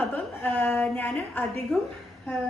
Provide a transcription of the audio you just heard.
അപ്പം ഞാൻ അധികം